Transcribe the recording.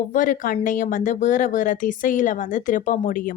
ஒவ்வொரு கண்ணையும் வந்து வேறு வேறு திசையில் வந்து திருப்ப முடியும்.